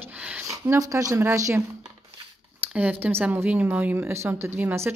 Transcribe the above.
No w każdym razie w tym zamówieniu moim są te dwie maseczki.